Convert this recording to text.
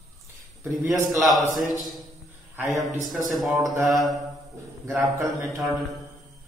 Previous classes I have discussed about the graphical method.